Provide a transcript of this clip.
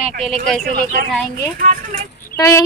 अकेले कैसे लेकर जाएंगे। तो यही।